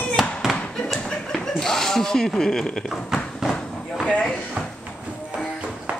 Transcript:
Uh-oh. You okay?